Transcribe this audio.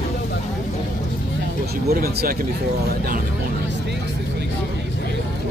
Well, she would have been second before all that down in the corner.